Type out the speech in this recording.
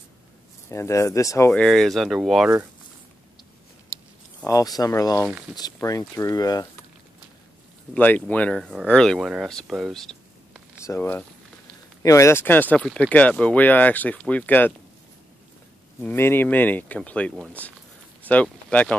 And this whole area is underwater all summer long, spring through late winter, or early winter, I suppose. So anyway, that's the kind of stuff we pick up, but we've got many, many complete ones. So back on.